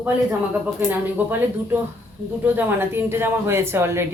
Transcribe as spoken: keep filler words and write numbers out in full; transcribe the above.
গোপালের জামা কাপড় কেনা হয়নি। গোপালের দুটো দুটো জামা না, তিনটে জামা হয়েছে অলরেডি।